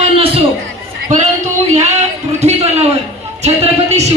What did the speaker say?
नसो, परंतु या पृथ्वीतलावर छत्रपती.